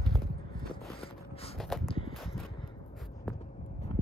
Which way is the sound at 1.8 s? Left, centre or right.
Centre.